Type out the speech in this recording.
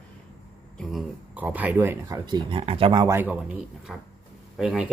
ยังขออภัยด้วยนะครับ FC นะฮะอาจจะมาไวกว่าวันนี้นะครับก็ยังไง